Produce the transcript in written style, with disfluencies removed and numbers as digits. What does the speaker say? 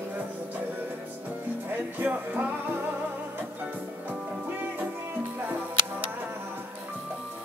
And your heart will fly.